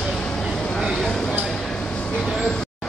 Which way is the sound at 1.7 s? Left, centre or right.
Left.